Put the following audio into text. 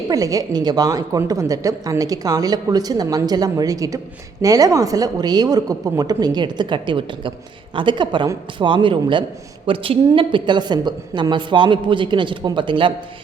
வேப்பிலையை நீங்கள் கொண்டு வந்துட்டு அன்றைக்கி காலையில் குளித்து இந்த மஞ்சள்லாம் மொழுகிட்டு நிலவாசலில் ஒரே ஒரு கொப்பு மட்டும் நீங்கள் எடுத்து கட்டி விட்டுருங்க. அதுக்கப்புறம் சுவாமி ரூமில் ஒரு சின்ன பித்தளை செம்பு, நம்ம சுவாமி பூஜைக்குன்னு வச்சுருப்போம் பார்த்தீங்களா.